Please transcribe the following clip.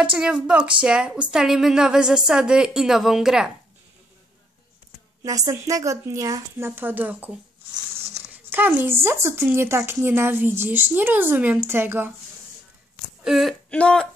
Zobaczenia w boksie, ustalimy nowe zasady i nową grę. Następnego dnia na padoku. Kamil, za co ty mnie tak nienawidzisz? Nie rozumiem tego. No,